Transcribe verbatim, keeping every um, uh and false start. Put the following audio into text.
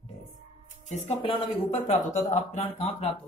Dash. इसका plan अभी ऊपर प्राप्त होता था, अब प्लान कहाँ प्राप्त होता?